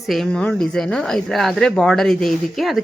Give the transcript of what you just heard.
Same design ಇದ್ರ, ಆದರೆ border ಇದೆ ಇದಕ್ಕೆ. ಅದಕ್ಕೆ.